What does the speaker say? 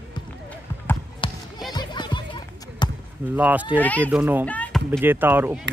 Last year के दोनों विजेता और उप।